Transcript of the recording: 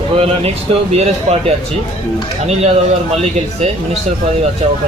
ఒకవేళ next BRS party వచ్చి అనిల్ యాదవ్ గారు మళ్ళీ గెలిస్తే మినిస్టర్ పదవి వచ్చే అవకాశం.